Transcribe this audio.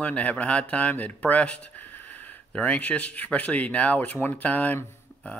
They're having a hard time. They're depressed. They're anxious, especially now it's winter time.